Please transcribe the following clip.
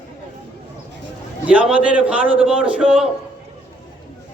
যে আমাদের ভারতবর্ষ।